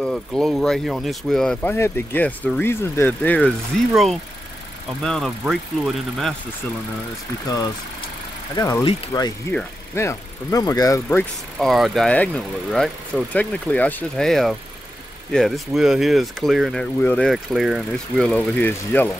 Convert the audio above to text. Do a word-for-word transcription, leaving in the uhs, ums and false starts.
Uh, glow right here on this wheel. If I had to guess, the reason that there is zero amount of brake fluid in the master cylinder is because I got a leak right here. Now, remember guys, brakes are diagonal, right? So technically I should have, yeah, this wheel here is clear and that wheel there clear and this wheel over here is yellow.